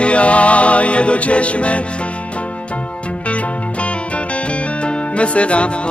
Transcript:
دو چشمت مثل غم.